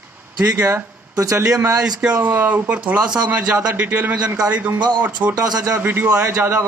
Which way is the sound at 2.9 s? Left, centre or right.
Centre.